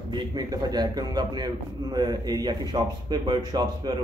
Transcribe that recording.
Week में एक दफ़ा जाया करूँगा अपने एरिया की शॉप्स पे, बर्ड शॉप्स पे। और।